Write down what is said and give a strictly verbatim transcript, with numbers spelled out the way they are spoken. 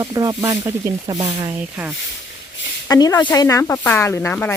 รอบๆบ้านก็จะเย็นสบายค่ะ อันนี้เราใช้น้ำประปาหรือน้ำอะไร